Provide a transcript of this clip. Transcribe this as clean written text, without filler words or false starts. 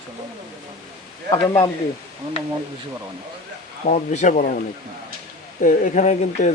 আপনার নাম কি? আমার নাম মোহাম্মদ বিশু পরামানিক। মোহাম্মদ বিশা পরামানিক। এখানে কিন্তু।